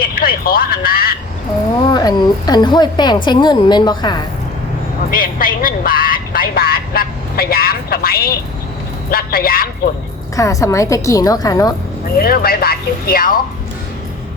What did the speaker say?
เคยขอหันนะ อ๋ออันห้อยแป้งใช้เงินแม่นบ่ค่ะ เปลี่ยนใส่เงินบาทใบบาทรัฐสยามสมัย รัฐสยามพุ่น ค่ะ สมัยแต่กี้เนาะค่ะเนาะ เออใบบาทเขียว